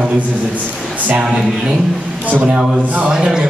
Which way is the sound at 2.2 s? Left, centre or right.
Right.